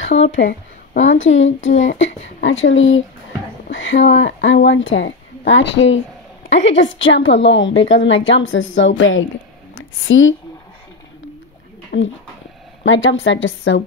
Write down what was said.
Carpet. I want to do it actually how I want it. But actually, I could just jump along because my jumps are so big. See? My jumps are just so